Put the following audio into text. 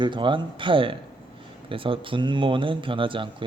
더한 8. 그래서 분모는 변하지 않고요.